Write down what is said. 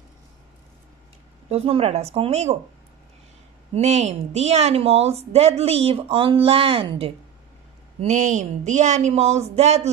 Los nombrarás conmigo. Name the animals that live on land. Name the animals that